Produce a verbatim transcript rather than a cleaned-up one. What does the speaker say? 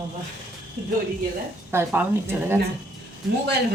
দড়ি গেলে। পাওনি, চলে গেছে। মোবাইল।